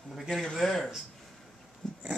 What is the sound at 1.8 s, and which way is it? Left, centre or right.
Dog, centre.